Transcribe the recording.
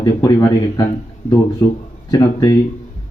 Poribarik ekkan dol suk. Senottei.